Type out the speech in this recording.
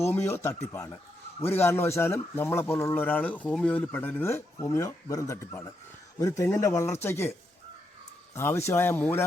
Homeo തട്ടിപ്പാണ്. ഒരു കാരണവശാലും നമ്മളെപ്പോലുള്ള ഒരാൾ ഹോമിയോയിൽ പെടരുത്. ഹോമിയോ വെറും തട്ടിപ്പാണ്. ഒരു തെങ്ങിന്റെ വളർച്ചയ്ക്ക് ആവശ്യമായ മൂല